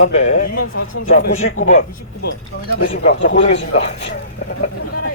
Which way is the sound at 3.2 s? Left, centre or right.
Left.